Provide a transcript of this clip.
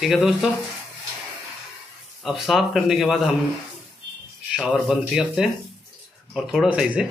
ठीक है दोस्तों, अब साफ करने के बाद हम शावर बंद करते हैं और थोड़ा सा इसे।